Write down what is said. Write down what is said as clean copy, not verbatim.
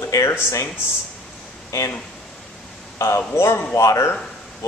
Air sinks, and warm water.